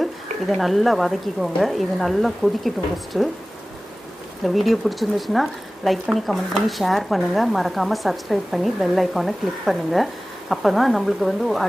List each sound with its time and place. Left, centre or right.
0.6 s speech: centre
4.5 s speech: centre